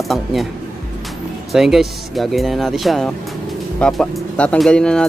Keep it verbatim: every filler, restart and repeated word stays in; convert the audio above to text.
Tank niya. So ayun guys, gagawin na natin siya, no? Papa, tatanggalin na natin.